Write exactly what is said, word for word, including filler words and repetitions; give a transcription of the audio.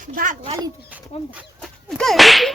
ભાગવા લીધું. ગયું.